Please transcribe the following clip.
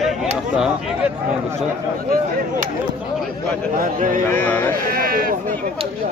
Yoqda, do'stlar. Narxlari.